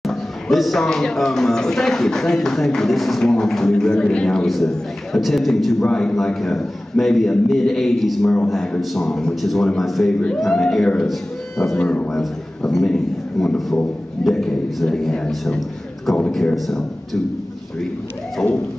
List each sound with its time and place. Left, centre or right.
0.0 s a sound: centre
0.8 s speech: centre
4.5 s a man's voice: centre
6.1 s a man's voice: centre
11.8 s speech: left
12.1 s a man's voice: centre
18.4 s speech: centre